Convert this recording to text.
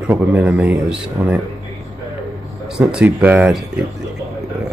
Proper millimeters on it. It's not too bad.